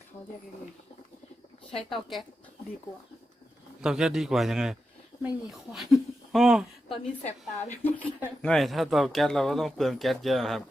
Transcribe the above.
เขาเรียกยังไง ใช้เตาแก๊สดีกว่า เตาแก๊สดีกว่ายังไง ไม่มีควัน โอ้ ตอนนี้แสบตาไปหมดแล้ว ไม่ถ้าเตาแก๊สเราก็ต้องเปลืองแก๊สเยอะครับ